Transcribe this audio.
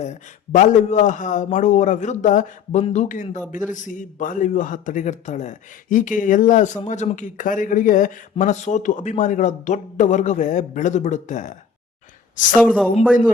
ಬಾಲ್ಯ ವಿವಾಹ ಮಾಡುವವರ ವಿರುದ್ಧ ಬಂದೂಕಿನಿಂದ ಬೆದರಿಸಿ ಬಾಲ್ಯ ವಿವಾಹ ತಡೆಗಟ್ತಾಳೆ. ಈಕೆಯ ಎಲ್ಲ ಸಮಾಜಮುಖಿ ಕಾರ್ಯಗಳಿಗೆ ಮನಸೋತು ಅಭಿಮಾನಿಗಳ ದೊಡ್ಡ ವರ್ಗವೇ ಬೆಳೆದು ಬಿಡುತ್ತೆ. 1900.